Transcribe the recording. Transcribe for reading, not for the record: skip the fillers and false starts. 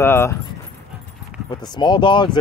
With the small dogs,